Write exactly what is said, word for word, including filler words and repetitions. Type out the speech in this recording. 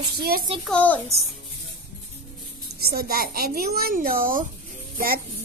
Here's the cones, so that everyone know that.